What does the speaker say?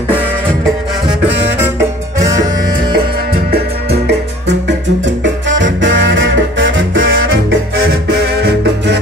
(no speech)